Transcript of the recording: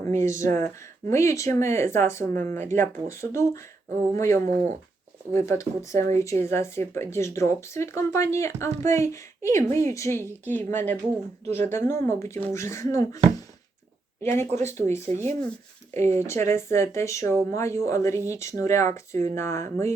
Між миючими засобами для посуду. У моєму випадку це миючий засіб Dish Drops від компанії Amway і миючий, який в мене був дуже давно, мабуть, йому вже, ну, я не користуюся їм через те, що маю алергічну реакцію на миючі.